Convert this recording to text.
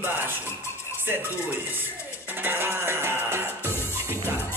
Embaixo, seduz. Ah, tá.